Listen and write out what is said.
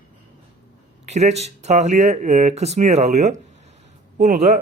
Kireç tahliye kısmı yer alıyor. Bunu da